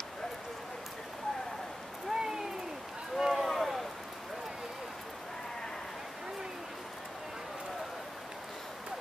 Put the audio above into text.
Regulation. 3, 4. Regulation. 3.